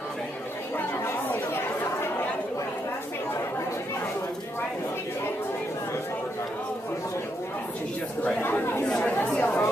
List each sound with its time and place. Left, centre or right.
1.0 s chatter: left
8.4 s chatter: left
8.8 s chatter: centre